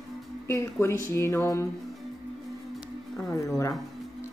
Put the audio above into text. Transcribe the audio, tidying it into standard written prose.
Il cuoricino. Allora.